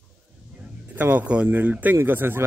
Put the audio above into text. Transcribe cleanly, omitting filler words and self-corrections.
Estamos con el técnico San Sebastián.